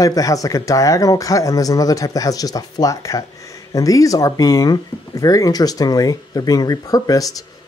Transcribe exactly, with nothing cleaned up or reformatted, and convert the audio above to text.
Type that has like a diagonal cut, and there's another type that has just a flat cut. And these are being, very interestingly, they're being repurposed.